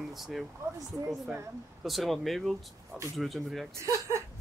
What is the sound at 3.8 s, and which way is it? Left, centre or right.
Speech, right.